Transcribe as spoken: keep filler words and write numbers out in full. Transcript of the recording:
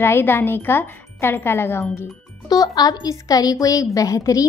राई दाने का तड़का लगाऊंगी। तो अब इस करी को एक बेहतरीन।